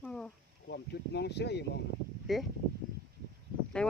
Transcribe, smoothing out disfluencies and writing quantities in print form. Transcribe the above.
โอ้ ความจุดมองเสื้ออยู่มอง เอ๊ะ